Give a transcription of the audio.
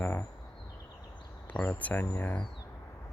Polecenie.